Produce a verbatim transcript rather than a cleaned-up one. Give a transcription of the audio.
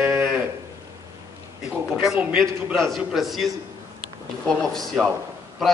É, em qualquer momento que o Brasil precise, de forma oficial. Para